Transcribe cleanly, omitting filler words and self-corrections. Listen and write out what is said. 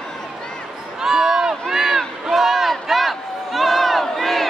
Новым годом! Новым